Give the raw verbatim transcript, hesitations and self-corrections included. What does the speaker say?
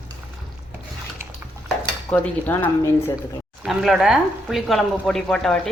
கொதிக்கிட்டோம், நம்ம மீன் சேர்த்துக்கலாம். நம்மளோட புளிக்குழம்பு பொடி போட்ட வாட்டி.